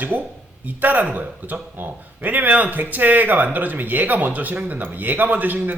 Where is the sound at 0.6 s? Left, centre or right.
Right.